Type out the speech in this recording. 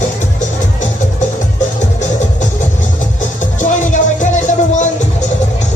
Joining our candidate number 1.